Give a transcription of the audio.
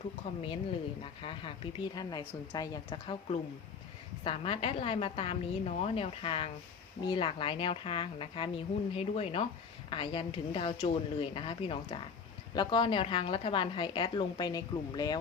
ทุกคอมเมนต์เลยนะคะ หากพี่ๆท่านไหนสนใจอยากจะเข้ากลุ่ม สามารถแอดไลน์มาตามนี้เนาะแนวทางมีหลากหลายแนวทางนะคะ มีหุ้นให้ด้วยเนาะยันถึงดาวโจนส์เลยนะคะ พี่น้องจ๋าแล้วก็แนวทางรัฐบาลไทยแอดลงไปในกลุ่มแล้ว